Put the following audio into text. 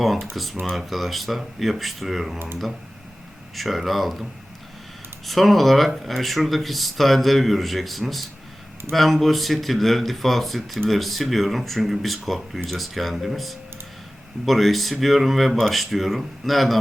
Font kısmı arkadaşlar. Yapıştırıyorum onu da. Şöyle aldım. Son olarak şuradaki style'ları göreceksiniz. Ben bu stilleri, default stilleri siliyorum. Çünkü biz kodlayacağız kendimiz. Burayı siliyorum ve başlıyorum. Nereden